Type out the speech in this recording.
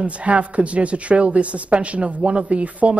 Have continued to trail the suspension of one of the former